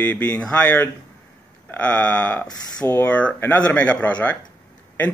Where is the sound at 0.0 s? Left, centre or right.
Left.